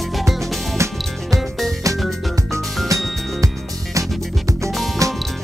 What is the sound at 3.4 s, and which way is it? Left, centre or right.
Music, right.